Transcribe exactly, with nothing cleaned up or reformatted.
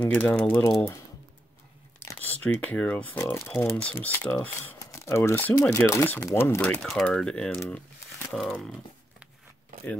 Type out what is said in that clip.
Get on a little streak here of uh, pulling some stuff. I would assume I'd get at least one break card in um, in.